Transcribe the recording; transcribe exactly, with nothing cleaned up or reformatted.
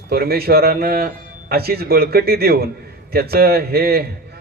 परमेश्वरानं अशीच बळकटी देऊन त्याचं हे.